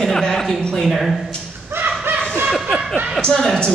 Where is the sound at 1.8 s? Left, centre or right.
Right.